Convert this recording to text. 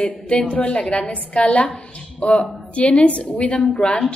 Dentro de la gran escala, tienes Witham Grange.